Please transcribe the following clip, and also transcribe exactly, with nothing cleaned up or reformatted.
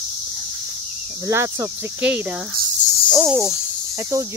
Lots of cicada. Oh, I told you.